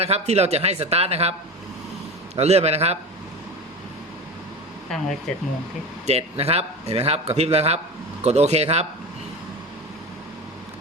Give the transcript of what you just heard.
นะครับที่เราจะให้สตาร์ทนะครับ เราเลื่อนไปนะครับ ตั้งไว้7 โมงที่ 7นะครับ เห็นไหมครับกระพริบแล้วครับ กดโอเคครับ